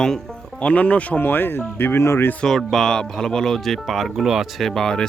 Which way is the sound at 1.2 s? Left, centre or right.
Left.